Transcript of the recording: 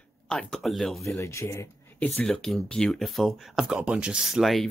I've got a little village here. It's looking beautiful. I've got a bunch of slaves.